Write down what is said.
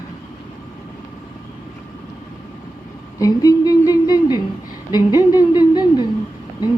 ดึงดึงดึงดึงดึงดึงดึงดึงดึงดึงดึงดึง